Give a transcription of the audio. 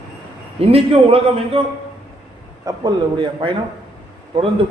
இன்றைக்கும் உலகம் எங்கும் கப்பலுடைய பயணம் தொடர்ந்து.